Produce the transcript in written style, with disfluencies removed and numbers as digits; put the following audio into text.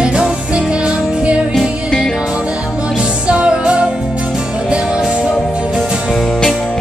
I don't think I'm carrying all that much sorrow or that much hope for you.